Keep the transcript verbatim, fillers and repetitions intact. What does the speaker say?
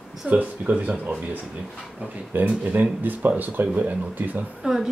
So First, because this one's obvious, you see. Okay. Then and then this part also quite wet, I noticed. Huh? Oh,